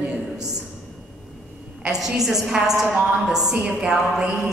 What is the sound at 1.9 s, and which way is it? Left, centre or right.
A woman's voice, centre.